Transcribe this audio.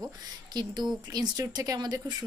কিন্তু ইনস্টিটিউট থেকে আমাদের খুব।